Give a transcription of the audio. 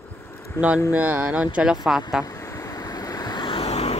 Non ce l'ho fatta.